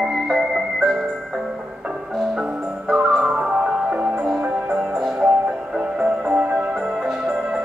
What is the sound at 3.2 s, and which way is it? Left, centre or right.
Music, right.